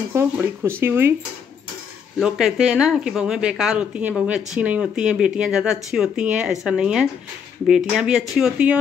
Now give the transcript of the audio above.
हमको बड़ी खुशी हुई। लोग कहते हैं ना कि बहुएं बेकार होती हैं, बहुएं अच्छी नहीं होती हैं, बेटियां ज़्यादा अच्छी होती हैं। ऐसा नहीं है, बेटियां भी अच्छी होती हैं।